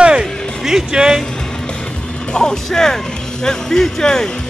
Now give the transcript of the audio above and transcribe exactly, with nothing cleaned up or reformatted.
Hey, B J. Oh shit, it's B J.